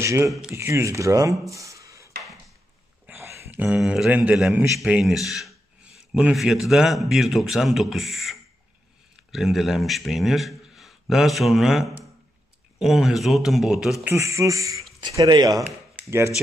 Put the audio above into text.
200 gram rendelenmiş peynir. Bunun fiyatı da 1.99. Rendelenmiş peynir. Daha sonra ongezouten boter, tuzsuz tereyağı. Gerçek.